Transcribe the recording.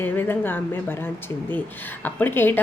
ఏ విధంగా ఆమె భరాంచింది? అప్పటికి 8.